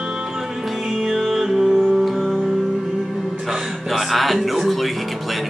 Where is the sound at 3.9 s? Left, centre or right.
Centre.